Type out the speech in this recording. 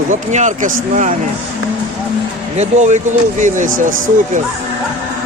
Вапнярка с нами. Ледовый клуб Вінниця, супер.